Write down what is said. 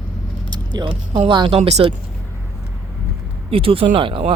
เดี๋ยวว่างๆต้องไป search YouTube สักหน่อยแล้วว่า